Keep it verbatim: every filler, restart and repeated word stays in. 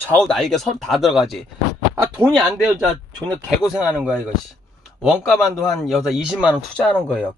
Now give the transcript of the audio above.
좌우 날개 선 다 들어가지. 아, 돈이 안 돼요. 진짜 존나 개고생하는 거야 이것이. 원가만도 한 여자 이십만 원 투자하는 거예요.